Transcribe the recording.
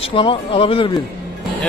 Açıklama alabilir miyim?